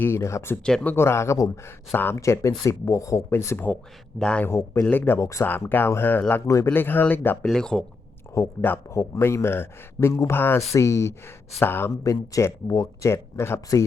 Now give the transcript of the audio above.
นะครับ 17 มกราครับผม 3 7 เป็น 10 บวก 6 เป็น 16 ได้ 6 เป็นเลขดับออก 3 9 5 หลักหน่วยเป็นเลข 5 เลขดับเป็นเลข 6 6 ดับ 6 ไม่มา 1 กุมภา4 3 เป็น 7 บวก 7 นะครับ 4